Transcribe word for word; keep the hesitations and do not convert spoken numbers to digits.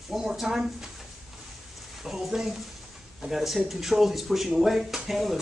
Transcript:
One more time, the whole thing. I got his head controlled, he's pushing away, handle.